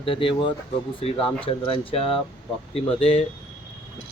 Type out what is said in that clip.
दैवत प्रभू श्री रामचंद्रांच्या बाबतीमध्ये.